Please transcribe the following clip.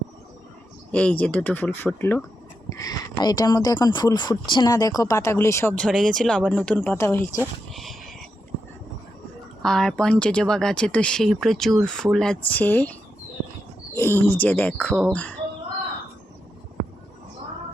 এই যে দুটো ফুল ফুটলো। আর এটার মধ্যে এখন ফুল ফুটছে না, দেখো পাতাগুলি সব ঝরে গেছিলো, আবার নতুন পাতা হয়েছে। আর পঞ্চজবা গাছে তো সেই প্রচুর ফুল আছে, এই যে দেখো।